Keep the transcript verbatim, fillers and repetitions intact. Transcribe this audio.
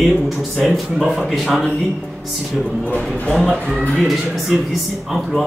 Ohatrohatr'izay ny fomba fampiasana ny site web mora point com eo amin'ny resaka service emploi.